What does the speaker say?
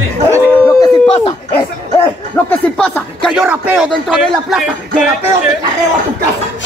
Lo que sí pasa, lo que sí pasa, que yo rapeo dentro de la plaza, yo rapeo, te carreo a tu casa.